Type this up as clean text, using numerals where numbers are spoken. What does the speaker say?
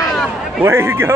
Where are you going?